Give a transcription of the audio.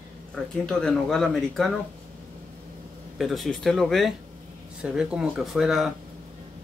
Requinto de nogal americano, pero si usted lo ve, se ve como que fuera.